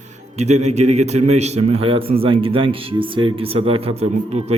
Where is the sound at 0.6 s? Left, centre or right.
Right.